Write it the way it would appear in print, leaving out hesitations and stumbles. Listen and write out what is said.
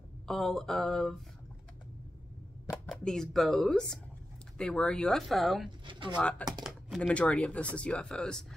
All of these bows, they were a UFO. A lot, the majority of this is UFOs.